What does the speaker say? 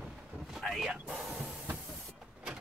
Aiya.